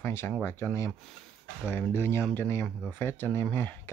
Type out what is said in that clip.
Phan sẵn quạt cho anh em, rồi mình đưa nhôm cho anh em, rồi phét cho anh em ha.